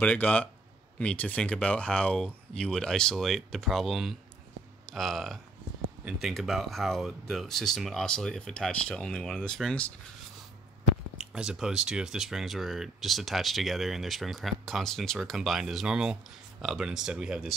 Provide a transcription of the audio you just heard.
But it got me to think about how you would isolate the problem and think about how the system would oscillate if attached to only one of the springs, as opposed to if the springs were just attached together and their spring constants were combined as normal, but instead we have this